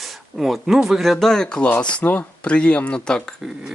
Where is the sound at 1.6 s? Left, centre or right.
Left.